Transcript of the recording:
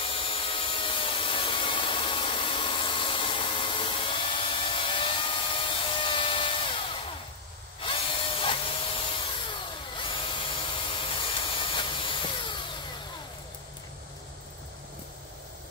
(no speech)